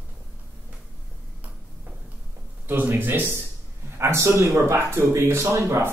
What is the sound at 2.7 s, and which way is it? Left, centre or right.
Speech, right.